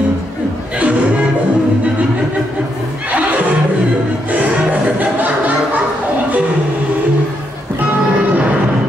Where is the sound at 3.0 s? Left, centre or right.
Right.